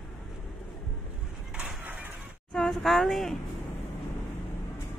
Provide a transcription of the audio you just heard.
Sama sekali.